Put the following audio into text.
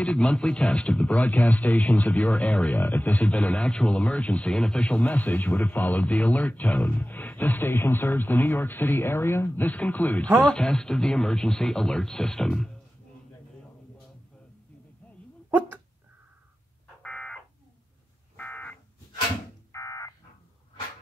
Monthly test of the broadcast stations of your area. If this had been an actual emergency, an official message would have followed the alert tone. This station serves the New York City area. This concludes this test of the emergency alert system. What the?